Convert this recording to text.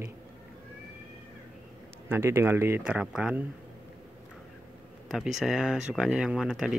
Nanti tinggal diterapkan. Tapi saya sukanya yang mana tadi?